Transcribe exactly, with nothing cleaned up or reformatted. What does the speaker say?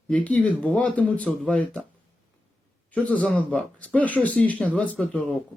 які відбуватимуться у два етапи. Що це за надбавки? З першого січня дві тисячі двадцять п'ятого року.